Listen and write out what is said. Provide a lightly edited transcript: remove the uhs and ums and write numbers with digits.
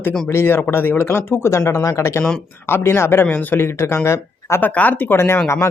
வெளியே வரக்கூடாது, இவளுக்கெல்லாம் தூக்கு தண்டனை தான் கிடைக்கணும் அப்படின்னு அபிராமி வந்து சொல்லிக்கிட்டு இருக்காங்க. அப்போ கார்த்திக் உடனே அவங்க அம்மா.